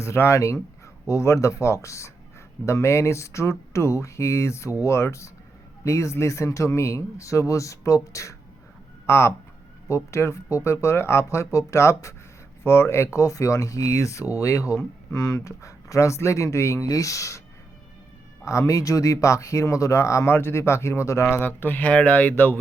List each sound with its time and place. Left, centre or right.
0.0 s speech: left
18.4 s speech: left
21.3 s speech: left